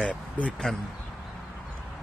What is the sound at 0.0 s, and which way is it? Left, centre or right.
Speech, left.